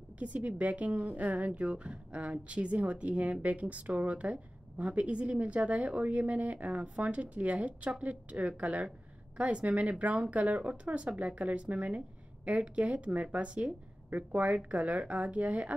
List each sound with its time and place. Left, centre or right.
0.2 s a woman's voice: right